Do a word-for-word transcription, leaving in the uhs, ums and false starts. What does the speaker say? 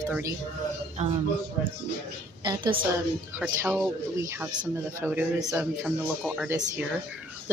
thirty. Um, at this um, cartel, we have some of the photos um, from the local artists here.